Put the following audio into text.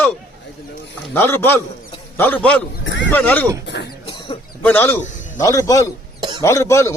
4 రూపాయలు, 4 రూపాయలు, 34, 34, 4 రూపాయలు, 4 రూపాయలు.